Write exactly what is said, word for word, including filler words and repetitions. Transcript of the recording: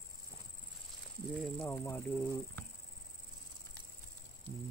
Dia mau madu.